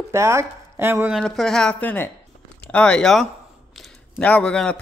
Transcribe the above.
Bag, and we're going to put half in it. All right, y'all. Now we're going to